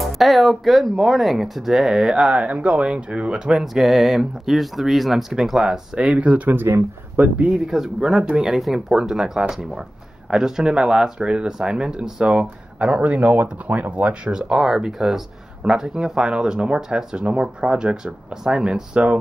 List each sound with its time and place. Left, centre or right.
0.0 s speech: centre
2.3 s speech: right
3.5 s speech: centre
5.9 s speech: right
6.5 s speech: right
7.5 s speech: centre
8.5 s speech: centre; by 19.1 s right